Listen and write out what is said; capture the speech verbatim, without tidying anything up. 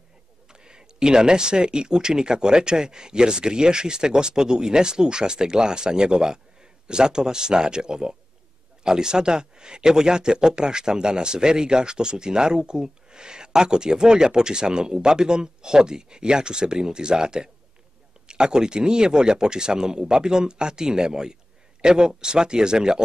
I nanese i učini kako reče, jer zgriješi ste Gospodu i ne slušaste glasa njegova, zato vas snađe ovo. Ali sada, evo ja te opraštam danas veriga što su ti na ruku, ako ti je volja poći sa mnom u Babilon, hodi, ja ću se brinuti za te. Ako li ti nije volja poći sa mnom u Babilon, a ti nemoj. Evo, sva ti je zemlja.